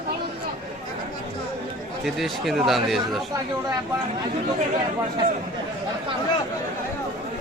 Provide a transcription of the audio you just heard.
30 কিন্তু দাম দিয়েছে দর্শক।